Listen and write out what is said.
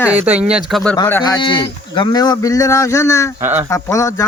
એ તો અહીંયા જ ખબર પડે. સાચી. ગમે એવો બિલ્ડર આવશે ને, આ પોલો.